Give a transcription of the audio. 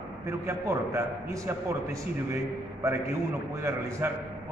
pero que aporta, y ese aporte sirve para que uno pueda realizar.